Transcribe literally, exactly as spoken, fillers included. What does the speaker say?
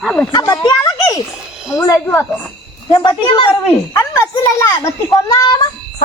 આ બત્તી આલો કે હું લઈ જુ તો. તે બત્તી શું કરવી? અમે બત્તી લઈ લાયા, બત્તી કોમ ના આવે.